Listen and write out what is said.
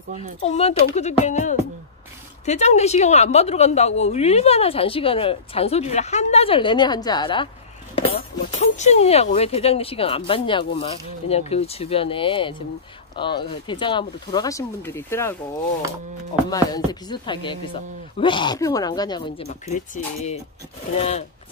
엄마한테 엊그저께는 대장 내시경을 안 받으러 간다고 얼마나 잔소리를 한나절 내내 한지 알아? 어? 뭐 청춘이냐고 왜 대장 내시경 안 받냐고 막 그냥 그 주변에 지금 그 대장암으로 돌아가신 분들이 있더라고. 엄마 연세 비슷하게. 그래서 왜 병원 안 가냐고 이제 막 그랬지. 그냥.